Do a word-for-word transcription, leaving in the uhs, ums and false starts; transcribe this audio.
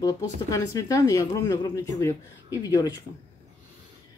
Было полстакана сметаны и огромный-огромный чебурек. И ведерочка.